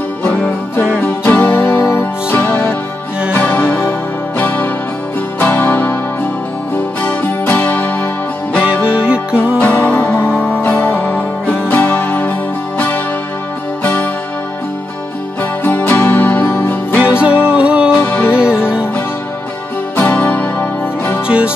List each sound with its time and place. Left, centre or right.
0.2 s music: left
7.0 s music: left
8.9 s music: centre
9.6 s music: left
10.3 s music: centre
10.6 s music: left
15.6 s music: left
17.0 s music: centre
17.9 s music: left
18.3 s music: centre
20.0 s music: left